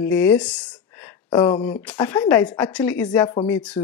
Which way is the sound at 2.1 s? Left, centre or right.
Centre.